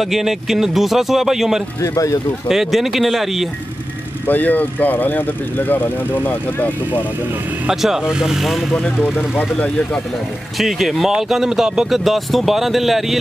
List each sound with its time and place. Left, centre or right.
0.0 s speech: centre
1.8 s speech: left
2.4 s speech: centre
4.3 s speech: left
7.6 s speech: centre
9.1 s speech: left
10.6 s speech: centre